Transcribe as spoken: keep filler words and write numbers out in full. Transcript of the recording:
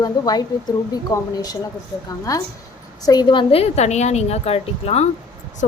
வந்து white with Ruby காம்பினேஷனில் கொடுத்துருக்காங்க. ஸோ இது வந்து தனியாக நீங்கள் கழட்டிக்கலாம். ஸோ.